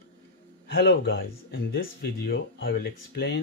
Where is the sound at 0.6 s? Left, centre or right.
Left.